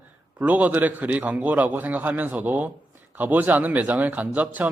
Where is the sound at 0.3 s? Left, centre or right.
Right.